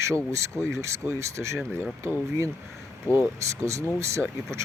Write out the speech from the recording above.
Йшов вузькою гірською стежиною. Раптово він посковзнувся і почав.